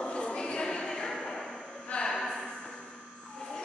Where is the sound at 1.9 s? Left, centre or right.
Left.